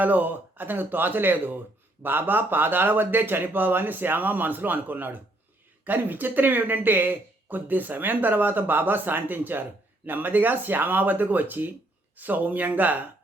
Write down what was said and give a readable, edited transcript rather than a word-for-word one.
అతనికి తోచలేదు. బాబా పాదాల వద్దే చనిపోవాలని శ్యామ మనసులో అనుకున్నాడు. కానీ విచిత్రం ఏమిటంటే కొద్ది సమయం తర్వాత బాబా శాంతించారు. నెమ్మదిగా శ్యామ వద్దకు వచ్చి సౌమ్యంగా,